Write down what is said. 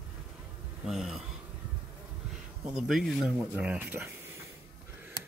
Wow. Well, the bees know what they're after.